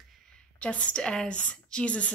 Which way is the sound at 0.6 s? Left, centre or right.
Centre.